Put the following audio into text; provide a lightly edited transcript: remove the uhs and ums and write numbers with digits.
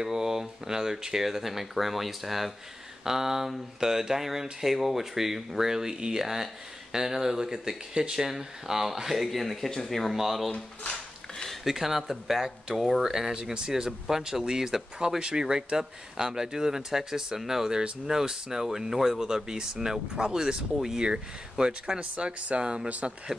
Another chair that I think my grandma used to have. The dining room table, which we rarely eat at, and another look at the kitchen. Again, the kitchen's being remodeled. We come out the back door, and as you can see, there's a bunch of leaves that probably should be raked up, but I do live in Texas, so no, there's no snow, and nor will there be snow probably this whole year, which kind of sucks, but it's not that